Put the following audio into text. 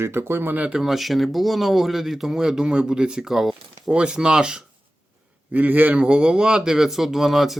Такої монети в нас ще не було на огляді, тому, я думаю, буде цікаво. Ось наш Вільгельм Голова, 912.